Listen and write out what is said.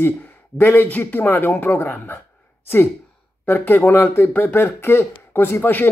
Delegittimate un programma. Sì, perché così facendo.